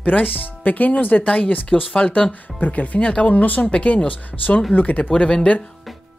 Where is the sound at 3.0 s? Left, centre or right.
Left.